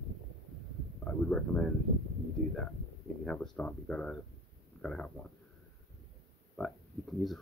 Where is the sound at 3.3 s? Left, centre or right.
Centre.